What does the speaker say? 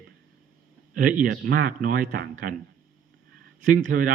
ละเอียดมากน้อยต่างกัน ซึ่งเทวดา